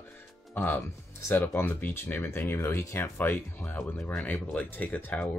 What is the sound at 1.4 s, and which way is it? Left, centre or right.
Speech, left.